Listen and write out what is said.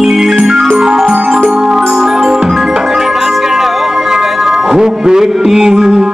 हो बेटी।